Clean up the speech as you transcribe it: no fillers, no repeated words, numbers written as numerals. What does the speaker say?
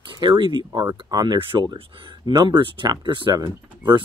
Carry the ark on their shoulders. Numbers chapter 7, verse